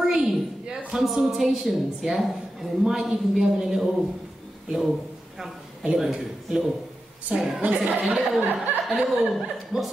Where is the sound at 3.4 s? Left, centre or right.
Centre.